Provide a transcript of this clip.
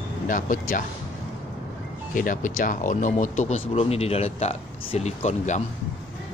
Dah pecah. Okey, dah pecah. Owner motor pun sebelum ni dia dah letak silikon gum.